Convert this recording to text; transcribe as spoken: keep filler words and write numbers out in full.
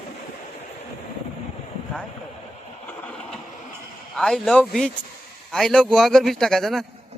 काय? I love beach, I love Guhagar beach टाकायचं ना.